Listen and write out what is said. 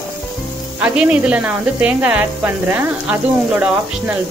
Again இதில் நான் வந்து தேங்காய் ஆட் பண்ணுறேன், அதுவும் உங்களோட ஆப்ஷனல்.